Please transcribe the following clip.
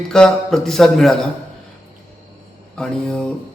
इतका प्रतिसाद मिळाला आणि.